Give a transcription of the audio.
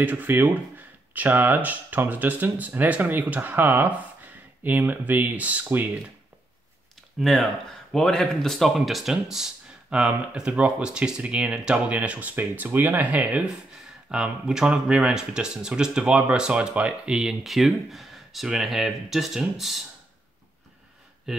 Electric field, charge times the distance, and that's going to be equal to half mv squared. Now, what would happen to the stopping distance if the rock was tested again at double the initial speed? So we're going to have, we're trying to rearrange for distance. We'll just divide both sides by E and Q. So we're going to have distance